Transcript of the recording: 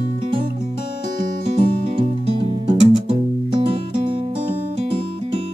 (no speech)